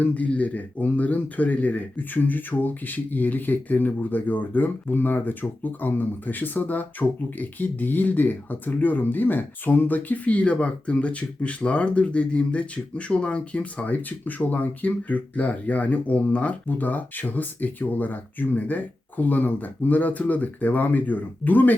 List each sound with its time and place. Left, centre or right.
0.0 s speech: left